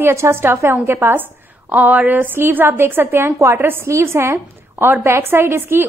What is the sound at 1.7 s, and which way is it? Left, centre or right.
A woman's voice, right.